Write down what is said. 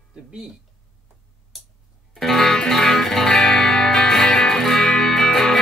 で B。